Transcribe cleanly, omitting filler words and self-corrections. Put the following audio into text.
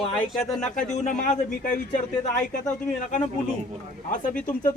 ऐका तर नका देऊ ना माझं, मी काय विचारतोय तर ऐका तर तुम्ही, नका ना बोलू असं बी तुमचं.